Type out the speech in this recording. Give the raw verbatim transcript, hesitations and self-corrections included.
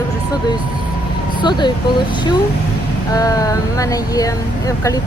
Вже содою, содою полощу. У мене є евкаліпт.